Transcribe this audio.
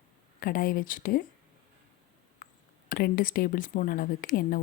கடாய் வச்சுட்டு 2 table spoon அளவுக்கு எண்ணெய்.